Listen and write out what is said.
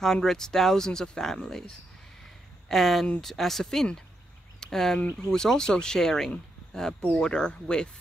Hundreds, thousands of families. And as a Finn, who is also sharing a border with